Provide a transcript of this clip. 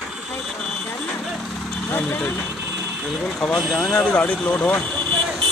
हाँ, मिठाई बिल्कुल खवा के जाएंगे, अभी गाड़ी लोड हो।